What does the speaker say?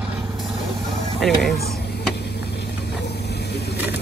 Anyways.